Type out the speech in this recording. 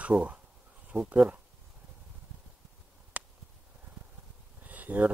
Супер.